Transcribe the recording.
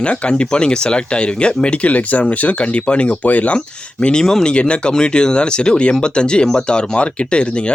கண்டிப்பாக நீங்கள் select ஆயிருவீங்க. Medical examination கண்டிப்பாக நீங்கள் போயிடலாம். மினிமம் நீங்கள் என்ன கம்யூனிட்டி இருந்தாலும் சரி, ஒரு 85 86 மார்க் கிட்ட இருந்தீங்கன்னா.